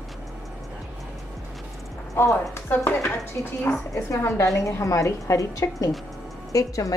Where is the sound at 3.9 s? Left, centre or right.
Left.